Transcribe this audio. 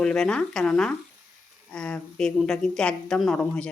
চলবে না, কেননা বেগুনটা কিন্তু একদম নরম হয়ে যাবে।